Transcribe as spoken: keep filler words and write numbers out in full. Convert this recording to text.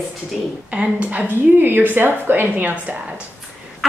Today. And have you yourself got anything else to add?